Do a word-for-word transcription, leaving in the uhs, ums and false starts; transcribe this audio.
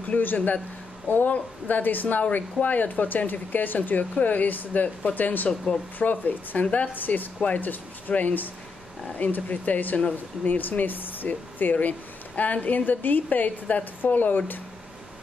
Conclusion that all that is now required for gentrification to occur is the potential for profits, and that is quite a strange uh, interpretation of Neil Smith's theory. And in the debate that followed